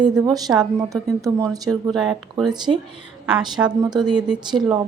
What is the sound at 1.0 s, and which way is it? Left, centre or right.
Speech, centre.